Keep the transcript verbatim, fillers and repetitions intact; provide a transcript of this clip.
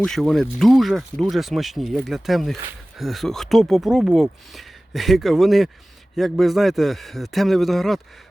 Що вони дуже-дуже смачні, як для темних. Хто попробував, вони, якби, знаєте, темний виноград.